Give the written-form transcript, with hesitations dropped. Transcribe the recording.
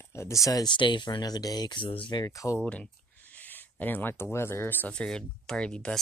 I decided to stay for another day because it was very cold and I didn't like the weather, so I figured it'd probably be best.